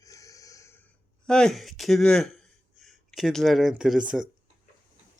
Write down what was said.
Ay kediler. Kediler enteresan.